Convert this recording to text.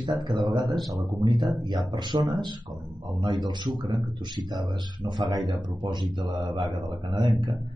Que de vegades a la comunitat hi ha persones, com el noi del sucre, que tu citaves no fa gaire a propòsit de la vaga de la canadenca.